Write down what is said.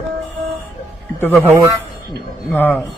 त्याचा भाऊ हा.